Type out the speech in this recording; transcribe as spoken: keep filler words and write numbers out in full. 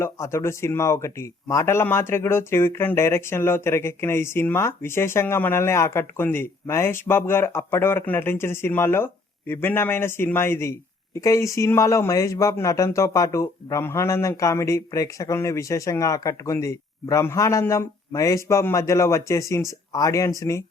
అతడు సినిమా ఒకటి. మాటల మాంత్రికుడు త్రివిక్రమ్ డైరెక్షన్ లో తెరకెక్కిన ఈ సినిమా విశేషంగా మనల్ని ఆకట్టుకుంది. మహేష్ బాబు గారు అప్పటి వరకు నటించిన సినిమాల్లో విభిన్నమైన సినిమా ఇది. ఇక ఈ సినిమాలో మహేష్ బాబు నటనతో పాటు బ్రహ్మానందం కామెడీ ప్రేక్షకుల్ని విశేషంగా ఆకట్టుకుంది. బ్రహ్మానందం, మహేష్ బాబు మధ్యలో వచ్చే సీన్స్ ఆడియన్స్ ని.